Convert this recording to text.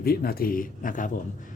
วินาทีนะครับผม